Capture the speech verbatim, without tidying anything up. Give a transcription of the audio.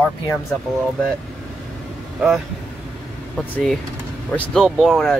R P M's up a little bit. Uh, let's see. We're still blowing at